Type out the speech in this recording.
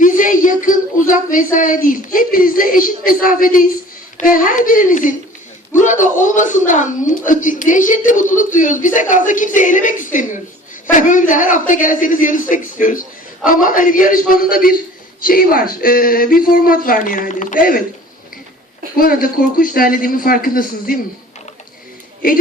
Bize yakın, uzak vesaire değil. Hepinizle eşit mesafedeyiz. Ve her birinizin burada olmasından dehşetli mutluluk duyuyoruz. Bize kalsa kimseyi elemek istemiyoruz. Yani böyle de her hafta gelseniz yarışmak istiyoruz. Ama hani bir yarışmanın da bir şeyi var, bir format var nihayetinde. Evet. Bu arada korkunç terlediğimin farkındasınız değil mi?